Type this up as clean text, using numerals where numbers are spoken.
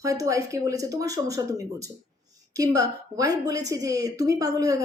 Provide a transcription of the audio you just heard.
হয়তো ওয়াইফকে বলেছে তোমার সমস্যা তুমি বোঝো, কিংবা ওয়াইফ বলেছে যে তুমি পাগল হয়ে।